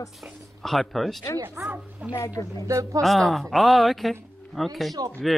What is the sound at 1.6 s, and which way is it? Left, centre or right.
Speech, right.